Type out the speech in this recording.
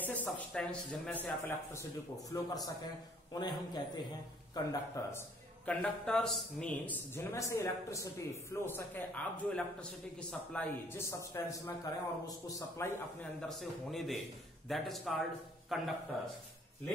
ऐसे सब्सटेंस जिनमें से आप इलेक्ट्रिसिटी को फ्लो कर सकें उन्हें हम कहते हैं conductors. Conductors means जिनमें से इलेक्ट्रिसिटी फ्लो हो सके। आप जो इलेक्ट्रिसिटी की सप्लाई जिस सब्सटेंस में करें और उसको सप्लाई अपने अंदर से होने दे, that is called conductors.